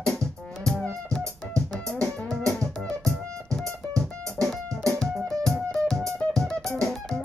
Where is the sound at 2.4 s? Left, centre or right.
Right.